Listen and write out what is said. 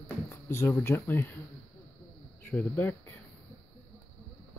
Flip this over gently. Show you the back.